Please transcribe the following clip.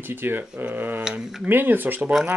Мельницу, чтобы она